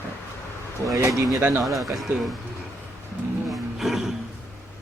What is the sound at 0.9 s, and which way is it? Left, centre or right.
Speech, right.